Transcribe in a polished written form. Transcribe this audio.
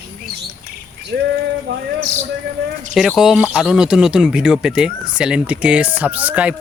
এরকম আরও নতুন নতুন ভিডিও পেতে চ্যানেলটিকে সাবস্ক্রাইব।